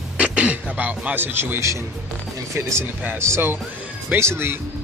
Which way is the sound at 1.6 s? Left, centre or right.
Right.